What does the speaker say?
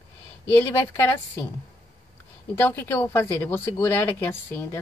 E ele vai ficar assim. Então, o que que eu vou fazer? Eu vou segurar aqui assim,